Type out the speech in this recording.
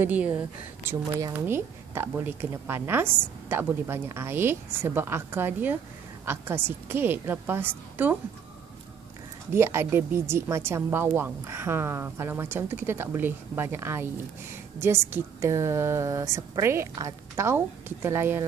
Dia. Cuma yang ni tak boleh kena panas, tak boleh banyak air sebab akar dia akar sikit. Lepas tu dia ada biji macam bawang. Ha, kalau macam tu kita tak boleh banyak air. Just kita spray atau kita layan.